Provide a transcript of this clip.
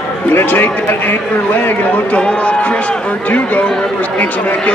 Gonna take that anchor leg and look to hold off Chris Verdugo representing Temecula.